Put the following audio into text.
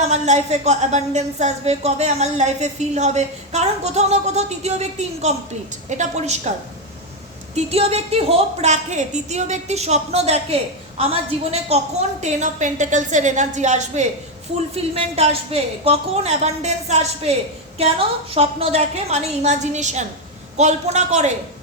আমার লাইফে অ্যাবান্ডেন্স আসবে, কবে আমার লাইফে ফিল হবে। কারণ কোথাও না কোথাও তৃতীয় ব্যক্তি ইনকমপ্লিট, এটা পরিষ্কার। তৃতীয় ব্যক্তি হোপ রাখে, তৃতীয় ব্যক্তি স্বপ্ন দেখে আমার জীবনে কখন টেন অফ পেন্টাকলসের এনার্জি আসবে, ফুলফিলমেন্ট আসবে, কখন অ্যাবান্ডেন্স আসবে। কেন স্বপ্ন দেখে? মানে ইমাজিনেশন, কল্পনা করে।